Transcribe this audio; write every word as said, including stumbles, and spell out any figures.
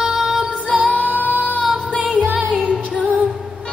Arms of the angel.